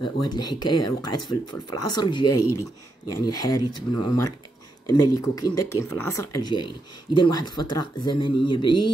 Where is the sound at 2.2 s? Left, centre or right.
Left.